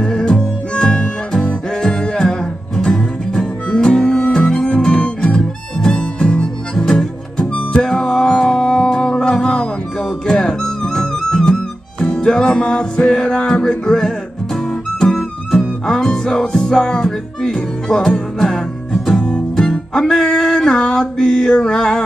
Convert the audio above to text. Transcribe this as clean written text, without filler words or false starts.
Yeah. Tell all the Holland coquettes, tell them I said I regret. I'm so sorry, people, that I may not be around.